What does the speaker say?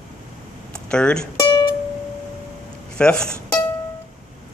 Third, fifth.